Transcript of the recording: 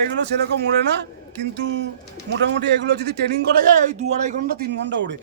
এগুলো সেরকম ওড়ে না, কিন্তু মোটামুটি এগুলো যদি ট্রেনিং করা যায় ওই 2-2.5 ঘন্টা 3 ঘন্টা ওড়ে।